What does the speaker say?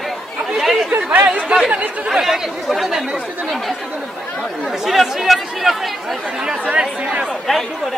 Serious.